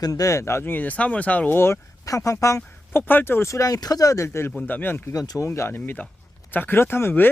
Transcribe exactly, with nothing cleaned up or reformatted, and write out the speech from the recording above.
근데 나중에 이제 삼월, 사월, 오월 팡팡팡 폭발적으로 수량이 터져야 될 때를 본다면 그건 좋은 게 아닙니다. 자, 그렇다면 왜